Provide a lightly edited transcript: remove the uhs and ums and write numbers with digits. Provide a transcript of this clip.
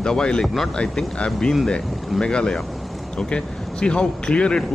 Dawai Lake. Not I think, I've been there in Meghalaya. Okay, see how clear it